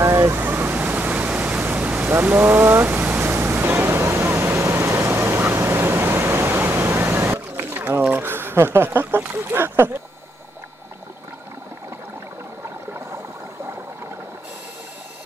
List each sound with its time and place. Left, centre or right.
0.0 s pink noise: right
1.6 s waves: right
8.1 s a sound: right